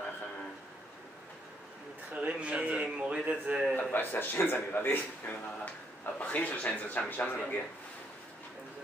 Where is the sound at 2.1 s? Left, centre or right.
Right.